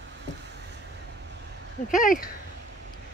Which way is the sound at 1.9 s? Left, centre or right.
Left.